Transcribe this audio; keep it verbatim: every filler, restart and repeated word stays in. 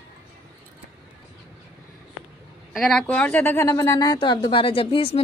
अगर आपको और ज़्यादा घना बनाना है तो आप दोबारा जब भी इसमें।